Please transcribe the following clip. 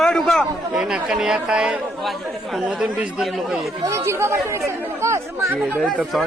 এই নাক্কা নিয়ে খায় 15 দিন 20 দিন লোক। এটাই তো।